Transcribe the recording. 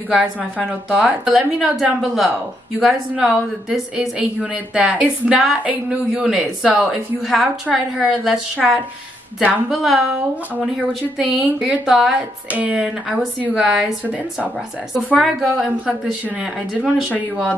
You guys my final thoughts. But let me know down below. You guys know that this is a unit that it's not a new unit. So if you have tried her, let's chat down below. I want to hear what you think, your thoughts, and I will see you guys for the install process. Before I go and plug this unit, I did want to show you all